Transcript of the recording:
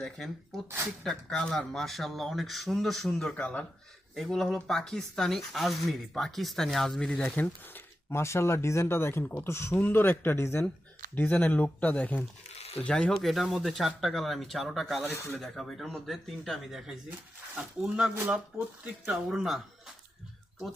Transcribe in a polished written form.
দেখেন প্রত্যেকটা কালার মাশাআল্লাহ অনেক সুন্দর সুন্দর কালার। এগুলো হলো পাকিস্তানি আজমিরি, পাকিস্তানি আজমিরি। দেখেন মাশাআল্লাহ ডিজাইনটা দেখেন কত সুন্দর একটা ডিজাইন, ডিজাইনের লুকটা দেখেন। তো যাই হোক, এটার মধ্যে চারটা কালার, আমি চারোটা কালারই খুলে দেখাবো। এটার মধ্যে তিনটা আমি দেখাইছি। আর ওড়নাগুলা প্রত্যেকটা ওড়না।